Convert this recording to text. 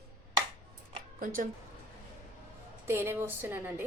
కొంచెం తేనె పోస్తున్నానండి.